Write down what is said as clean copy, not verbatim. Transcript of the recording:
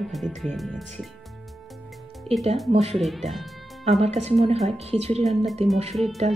ভালোভাবে ধুয়ে নিয়েছি। এটা মসুরের ডাল। আমার কাছে মনে হয় খিচুড়ি রান্নাতে মসুরের ডাল।